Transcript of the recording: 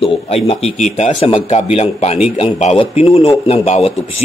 Ay makikita sa magkabilang panig ang bawat pinuno ng bawat opisina.